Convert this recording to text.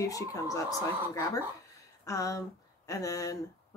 If she comes up so I can grab her. And then